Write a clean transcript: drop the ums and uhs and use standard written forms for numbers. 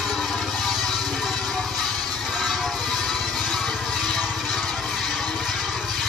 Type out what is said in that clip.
(no speech)